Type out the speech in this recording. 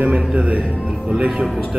Del colegio que usted.